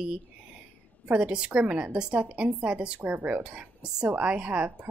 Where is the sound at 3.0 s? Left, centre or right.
Right.